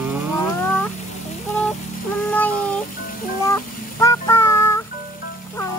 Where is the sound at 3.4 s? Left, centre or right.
Centre.